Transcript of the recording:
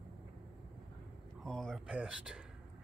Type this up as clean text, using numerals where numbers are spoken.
Oh, they're pissed.